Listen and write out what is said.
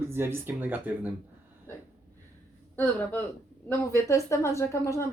Być zjawiskiem negatywnym. Tak. No dobra, bo no mówię, to jest temat rzeka, można.